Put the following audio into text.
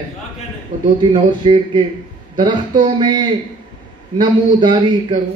और दो तीन और शेर के दरख्तों में नमूदारी करूं।